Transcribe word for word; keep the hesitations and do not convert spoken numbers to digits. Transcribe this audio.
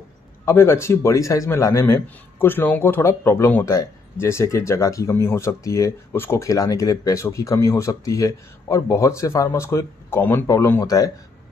अब एक अच्छी बड़ी साइज़ में लाने में कुछ लोगों को थोड़ा प्रॉब्लम होता है, जैसे कि जगह की कमी हो सकती है, उसको खिलाने के लिए पैसों की कमी हो सकती है, और बहुत से फार्मर्स को एक कॉमन प्रॉब्लम होता है।